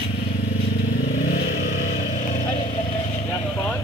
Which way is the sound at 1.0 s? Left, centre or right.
Left.